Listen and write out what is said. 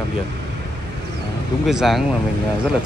Việt. Đúng cái dáng mà mình rất là.